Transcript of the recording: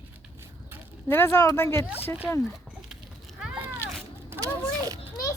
Lina, sen oradan geçeceksin mi? Ama bu.